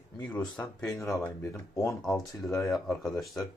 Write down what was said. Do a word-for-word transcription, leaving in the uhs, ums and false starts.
Migros'tan peynir alayım dedim. on altı liraya arkadaşlar.